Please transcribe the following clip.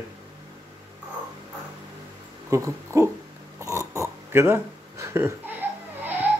كوكو كو كده.